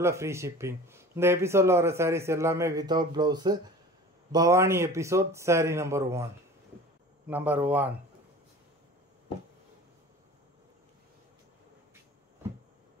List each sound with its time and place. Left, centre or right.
0.0 s speech: centre
7.2 s speech: centre